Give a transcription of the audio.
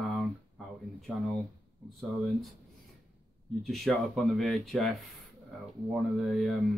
Down out in the channel on Solent. You just shot up on the VHF. One of the